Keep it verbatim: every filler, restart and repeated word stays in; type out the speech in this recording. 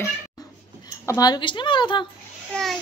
अब भालू किसने मारा था?